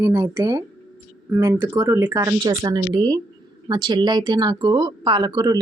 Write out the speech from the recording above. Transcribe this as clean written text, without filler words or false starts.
నేనైతే మెంతికూర ఉల్లికారం చేశానండి. మా చెల్లి అయితే నాకు పాలకూర.